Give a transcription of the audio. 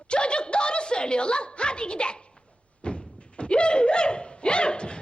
Çocuk doğru söylüyor lan. Hadi gidelim. Yürü yürü yürü.